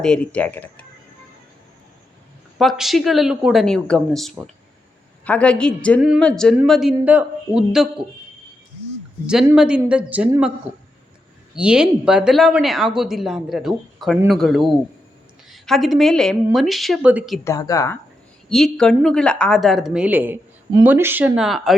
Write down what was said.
ಅದೇ ರೀತಿಯಾಗಿರುತ್ತೆ. ಪಕ್ಷಿಗಳಲ್ಲೂ ಕೂಡ ನೀವು ಗಮನಿಸ್ಬೋದು. ಹಾಗಾಗಿ ಜನ್ಮ ಜನ್ಮದಿಂದ ಉದ್ದಕ್ಕೂ, ಜನ್ಮದಿಂದ ಜನ್ಮಕ್ಕೂ ಏನು ಬದಲಾವಣೆ ಆಗೋದಿಲ್ಲ ಅಂದರೆ ಅದು ಕಣ್ಣುಗಳು. ಹಾಗಿದ ಮೇಲೆ ಮನುಷ್ಯ ಬದುಕಿದ್ದಾಗ ಈ ಕಣ್ಣುಗಳ ಆಧಾರದ ಮೇಲೆ ಮನುಷ್ಯನ.